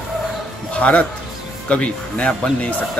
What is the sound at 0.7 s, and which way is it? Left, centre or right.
A man's voice, left.